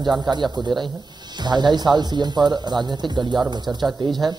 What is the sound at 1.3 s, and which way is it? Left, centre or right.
Speech, right.